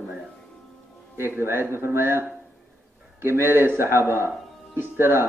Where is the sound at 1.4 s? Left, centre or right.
Right.